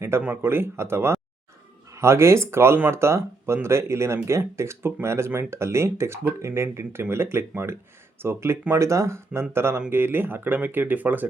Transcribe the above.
Enter ಮಾಡ್ಕೊಳ್ಳಿ. ಅಥವಾ ಹಾಗೆಯೇ ಸ್ಕ್ರಾಲ್ ಮಾಡ್ತಾ ಬಂದರೆ ಇಲ್ಲಿ ನಮಗೆ text book management ಅಲ್ಲಿ text book indent entry ಮೇಲೆ ಕ್ಲಿಕ್ ಮಾಡಿ. ಸೊ ಕ್ಲಿಕ್ ಮಾಡಿದ ನಂತರ ನಮಗೆ ಇಲ್ಲಿ ಅಕಾಡೆಮಿಕ್ ಡಿಫಾಲ್ಟ್.